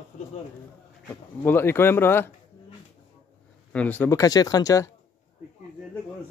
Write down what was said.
Bular ikkovi ham bir ha? Mana do'stlar, bu kachet qancha? 250.